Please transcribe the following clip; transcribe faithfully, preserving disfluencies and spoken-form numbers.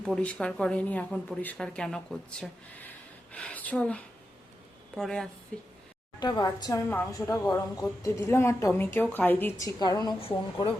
পরিষ্কার করেনি, এখন পরিষ্কার কেন করছে? চলো, পরে আসছি। একটা বাচ্চা, আমি মাংসটা গরম করতে দিলাম আর টমিকেও খাই দিচ্ছি, কারণ ও ফোন করে।